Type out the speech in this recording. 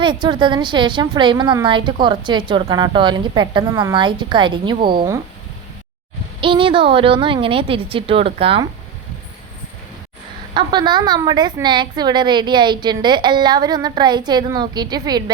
വെച്ച് കൊടുത്തതിന് ശേഷം ഫ്ലെയിം നന്നായിട്ട് കുറച്ച് വെച്ച് കൊടുക്കണം കേട്ടോ, അല്ലെങ്കിൽ പെട്ടെന്ന് നന്നായിട്ട് കരിഞ്ഞു പോവും. ഇനി ഇത് ഓരോന്നും ഇങ്ങനെ തിരിച്ചിട്ട് കൊടുക്കാം. അപ്പോൾ ഇതാ നമ്മുടെ സ്നാക്സ് ഇവിടെ റെഡി ആയിട്ടുണ്ട്. എല്ലാവരും ഒന്ന് ട്രൈ ചെയ്ത് നോക്കിയിട്ട് ഫീഡ്ബാക്ക്.